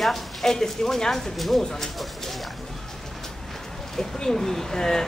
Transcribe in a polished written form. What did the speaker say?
È testimonianza di un uso nel corso degli anni. E quindi